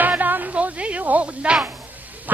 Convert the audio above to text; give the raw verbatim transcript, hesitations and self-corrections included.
바람 소식이 온다.